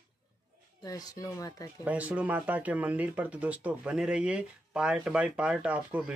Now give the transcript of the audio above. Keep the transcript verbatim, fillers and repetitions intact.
वैष्णो माता के वैष्णो माता के मंदिर पर। तो दोस्तों बने रहिए, part by part आपको।